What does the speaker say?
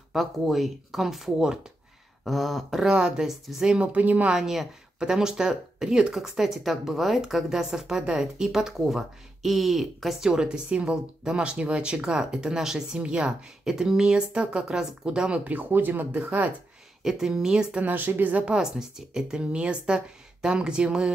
Покой, комфорт, радость, взаимопонимание. Потому что редко, кстати, так бывает, когда совпадает и подкова, и костер – это символ домашнего очага, это наша семья, это место, как раз куда мы приходим отдыхать, это место нашей безопасности, это место там, где мы.